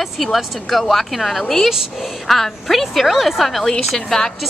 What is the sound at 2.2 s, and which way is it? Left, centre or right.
A woman's voice, centre.